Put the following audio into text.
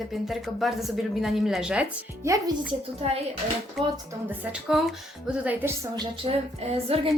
Pięterko bardzo sobie lubi na nim leżeć. Jak widzicie tutaj pod tą deseczką, bo tutaj też są rzeczy, zorganizowałam.